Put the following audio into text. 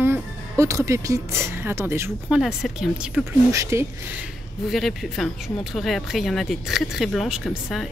Autre pépite, attendez, je vous prends la celle qui est un petit peu plus mouchetée. Vous verrez plus, enfin, je vous montrerai après, il y en a des très très blanches comme ça.